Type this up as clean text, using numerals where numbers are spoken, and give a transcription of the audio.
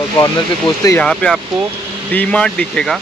Corner पे पहुँचते हैं। यहाँ पे आपको डी मार्ट दिखेगा।